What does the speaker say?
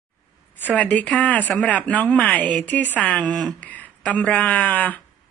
สวัสดีค่ะสำหรับน้องใหม่ที่สั่งตำรา